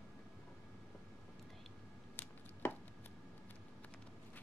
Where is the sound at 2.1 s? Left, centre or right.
Left.